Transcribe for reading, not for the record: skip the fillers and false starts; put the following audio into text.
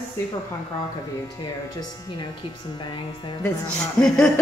Super punk rock of you too. Just, you know, keep some bangs there for a hot minute.